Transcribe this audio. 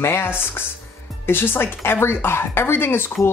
Masks. It's just like everything is cool.